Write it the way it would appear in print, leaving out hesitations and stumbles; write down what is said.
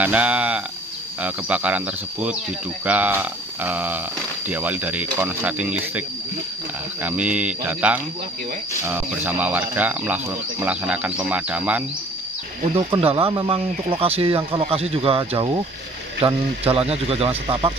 Karena kebakaran tersebut diduga diawali dari konsleting listrik. Kami datang bersama warga melaksanakan pemadaman. Untuk kendala memang untuk lokasi yang ke lokasi juga jauh dan jalannya juga jalan setapak.